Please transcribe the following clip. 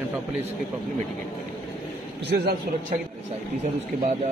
Properly इसके properly mitigate करें। पिछले साल सुरक्षा की आई थी सर, उसके बाद।